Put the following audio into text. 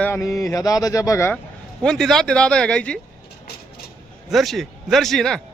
आणि ह्या दादाच्या बघा, कोणती जाते दादा या गायची? जर्शी, जर्शी ना?